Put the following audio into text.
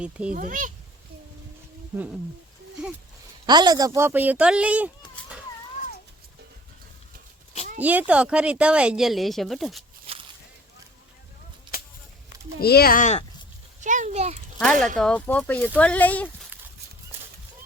થઈ જાય. હાલો તો પોપૈયું તોડ લઈએ. એ તો ખરી તવાઈ ગયેલી છે બેટા. એ હા, હાલો તો પોપૈયું તોડ લઈએ.